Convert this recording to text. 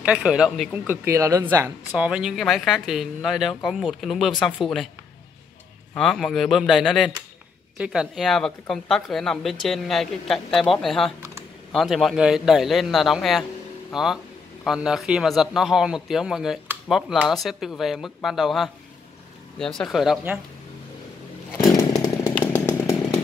Cách khởi động thì cũng cực kỳ là đơn giản, so với những cái máy khác thì nơi đây có một cái núm bơm xăng phụ này. Đó, mọi người bơm đầy nó lên. Cái cần E và cái công tắc nó nằm bên trên ngay cái cạnh tay bóp này ha. Đó, thì mọi người đẩy lên là đóng E. Đó. Còn khi mà giật nó ho một tiếng, mọi người bóp là nó sẽ tự về mức ban đầu ha. Thì em sẽ khởi động nhé.